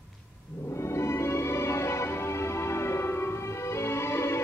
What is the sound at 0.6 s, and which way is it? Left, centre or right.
Music, left.